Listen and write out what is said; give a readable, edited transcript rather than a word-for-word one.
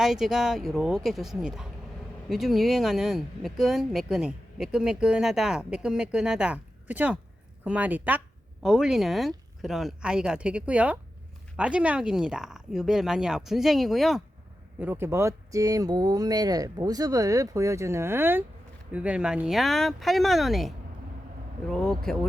사이즈가 이렇게 좋습니다. 요즘 유행하는 매끈매끈해, 매끈매끈하다, 매끈매끈하다, 그쵸? 그 말이 딱 어울리는 그런 아이가 되겠고요. 마지막입니다. 유벨마니아 군생이고요. 이렇게 멋진 몸매를 모습을 보여주는 유벨마니아 8만원에 이렇게.